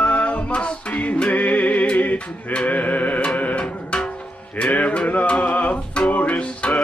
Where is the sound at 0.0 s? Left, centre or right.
Left.